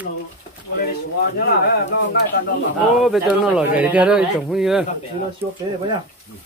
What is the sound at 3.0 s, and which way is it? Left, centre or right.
Speech, centre.